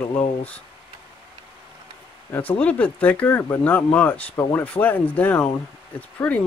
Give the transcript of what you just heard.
At Lowell's. Now it's a little bit thicker, but not much. But when it flattens down, it's pretty